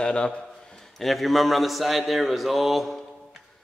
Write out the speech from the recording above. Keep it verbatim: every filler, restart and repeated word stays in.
That up. And if you remember on the side there was all.